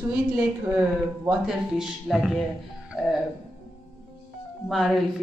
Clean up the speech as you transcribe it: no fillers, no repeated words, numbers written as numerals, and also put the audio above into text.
To eat like water fish, like a marel.